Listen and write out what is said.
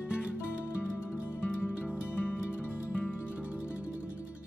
(no speech)